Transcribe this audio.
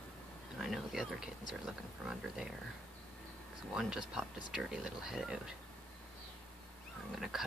And I know the other kittens are looking from under there, because one just popped his dirty little head out. I'm going to cut.